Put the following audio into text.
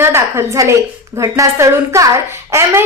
दाखल झाले. घटनास्थळून car MH.